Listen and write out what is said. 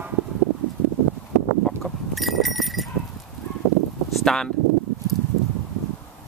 Hakka. Stand.